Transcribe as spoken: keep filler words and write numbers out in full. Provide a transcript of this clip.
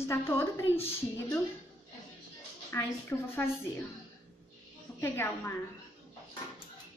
Tá todo preenchido. Aí, o que que eu vou fazer? Vou pegar uma...